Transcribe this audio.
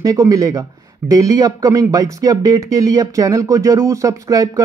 को मिलेगा। Daily upcoming bikes के अपडेट के लिए आप चैनल को जरूर सब्सक्राइब कर।